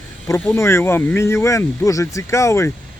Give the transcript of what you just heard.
Пропоную вам мінівен, дуже цікавий.